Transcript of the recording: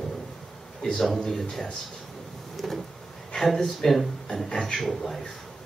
is only a test. Had this been an actual life,